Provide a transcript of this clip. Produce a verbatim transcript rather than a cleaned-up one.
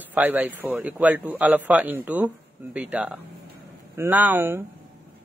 Five by four equal to alpha into beta. Now.